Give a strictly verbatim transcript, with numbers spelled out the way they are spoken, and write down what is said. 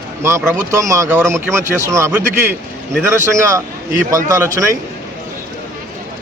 మా ప్రభుత్వం, మా గౌరవ ముఖ్యమంత్రి చేస్తున్న అభివృద్ధికి నిదర్శనంగా ఈ ఫలితాలు వచ్చినాయి.